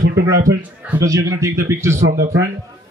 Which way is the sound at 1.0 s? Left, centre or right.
Right.